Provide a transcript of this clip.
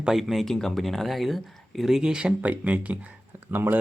Pipe making കമ്പനിയാണ്. അതായത് irrigation pipe making. നമ്മൾ